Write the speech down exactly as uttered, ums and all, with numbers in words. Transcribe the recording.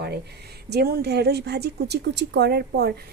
করে। যেমন ঢেঁড়স ভাজি কুচি কুচি করার পর।